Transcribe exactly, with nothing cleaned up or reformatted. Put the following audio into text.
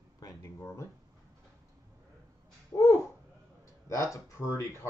Brandon Gormley. Woo! That's a pretty card.